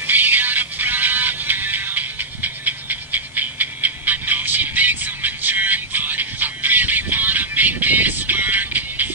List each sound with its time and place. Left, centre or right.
0.0 s music: right